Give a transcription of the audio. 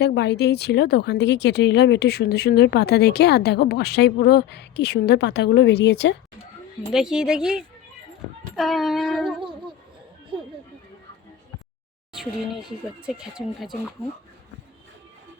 বাড়িতেই ছিল, তো ওখান থেকে কেটে নিলাম একটু সুন্দর সুন্দর পাতা দেখে। আর দেখো বর্ষায় পুরো কি সুন্দর পাতাগুলো বেরিয়েছে। দেখি দেখি, ছুরি নিয়ে কি করছে, খ্যাচুম খ্যাচুম।